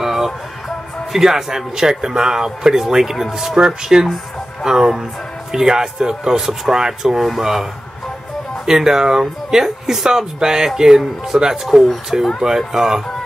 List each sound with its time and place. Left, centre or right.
0.0 s music: centre
1.1 s speech: centre
3.9 s speech: right
7.2 s speech: centre
8.6 s speech: centre